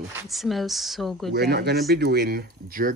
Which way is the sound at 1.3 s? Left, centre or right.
Right.